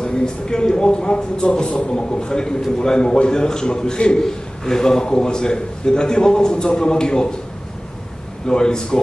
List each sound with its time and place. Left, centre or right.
0.0 s a man's voice: centre
8.5 s a man's voice: centre